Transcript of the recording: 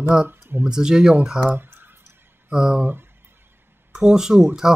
那我们直接用它，波数它。